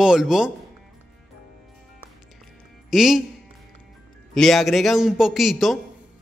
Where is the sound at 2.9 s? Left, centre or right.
Centre.